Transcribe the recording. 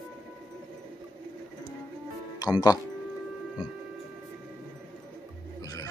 감각.